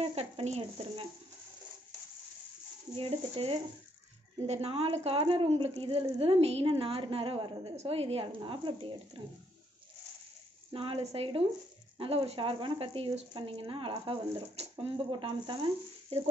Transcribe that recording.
Cut பண்ணி எடுத்துருங்க. எடுத்துட்டு இந்த 4 கார்னர் உங்களுக்கு இதுதான் மெயினாக நார் நாராக வர்றது. ஸோ இதை அழுங்காப்புல அப்படியே எடுத்துருங்க. 4 சைடும் நல்லா ஒரு ஷார்ப்பான கத்தி யூஸ் பண்ணிங்கன்னா அழகாக வந்துடும். ரொம்ப போட்டு அமுத்தாமல் இது.